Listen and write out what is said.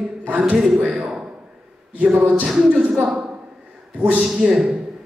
많게 된 거예요. 이게 바로 창조주가 보시기에.